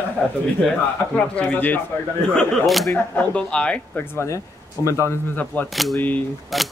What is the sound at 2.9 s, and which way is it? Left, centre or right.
Speech, centre.